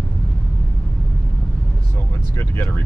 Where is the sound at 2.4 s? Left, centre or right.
Left.